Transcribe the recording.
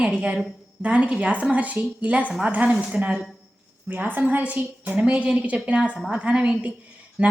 అడిగారు. దానికి వ్యాసమహర్షి ఇలా సమాధానమిస్తున్నారు. వ్యాసమహర్షి జనమేజయునికి చెప్పిన సమాధానం ఏంటి?